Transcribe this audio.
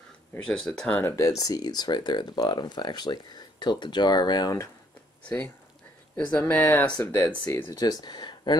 There's just a ton of dead seeds right there at the bottom. If I actually tilt the jar around, see? There's a mass of dead seeds. It just, they're